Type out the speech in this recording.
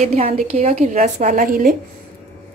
ये ध्यान रखिएगा कि रस वाला ही लें।